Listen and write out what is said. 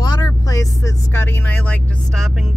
Water place that Scotty and I like to stop and